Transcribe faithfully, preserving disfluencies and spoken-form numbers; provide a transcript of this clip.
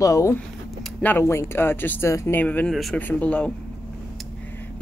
Below. Not a link, uh, just the name of it in the description below.